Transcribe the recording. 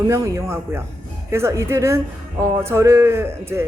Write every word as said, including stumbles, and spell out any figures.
조명을 이용하고요. 그래서 이들은 어, 저를 이제.